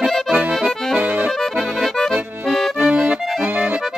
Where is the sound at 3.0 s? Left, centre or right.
Right.